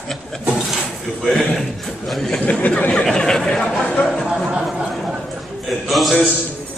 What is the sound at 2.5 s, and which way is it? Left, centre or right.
Speech, left.